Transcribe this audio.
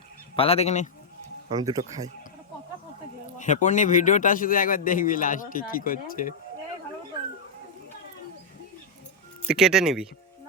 পালা দেখে নে। আমি দুটো খাই। হেপনি ভিডিওটা শুধু একবার দেখবি লাস্টে কি করছে। তুই কেটে নিবি।